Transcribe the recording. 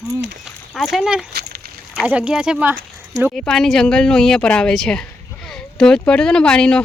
આ છે ને, આ જગ્યા છે, એ પાણી જંગલનું અહીંયા પર આવે છે. ધોધ પડ્યો હતો ને પાણીનો.